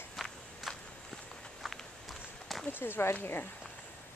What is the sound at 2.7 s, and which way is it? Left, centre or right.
Speech, left.